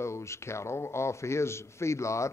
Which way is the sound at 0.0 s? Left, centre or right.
Left.